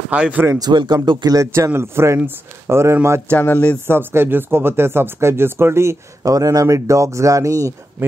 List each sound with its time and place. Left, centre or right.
0.1 s speech: right
0.6 s speech: right
1.5 s speech: right
3.3 s speech: left
3.8 s speech: right
6.2 s speech: right